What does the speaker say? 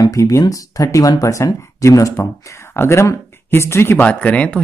Amphibians, 31% gymnosperm. अगर हम history की बात करें तो